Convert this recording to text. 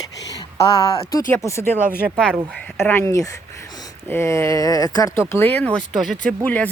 А тут я посадила вже пару ранніх картоплин, ось теж цибуля.